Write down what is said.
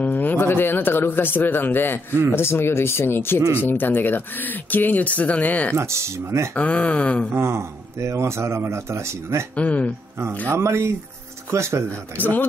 おかげであなたが録画してくれたんで、私も夜一緒に、キエと一緒に見たんだけど、綺麗に映ってたね。な、父島ね。うん。うん。で、小笠原丸新しいのね。うん。うん。あんまり詳しくは出なかったけど。そう。